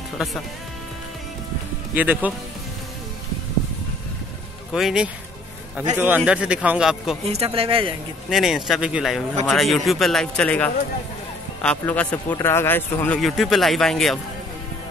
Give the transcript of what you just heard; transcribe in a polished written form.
थोड़ा सा। ये देखो, कोई नहीं, अभी तो अंदर से दिखाऊंगा आपको। इंस्टा पे लाइव आ जाएंगे? नहीं नहीं, इंस्टा पे क्यों लाइव, हमारा यूट्यूब पे लाइव चलेगा। आप लोग का सपोर्ट रहा गाइस तो हम लोग यूट्यूब पे लाइव आएंगे अब।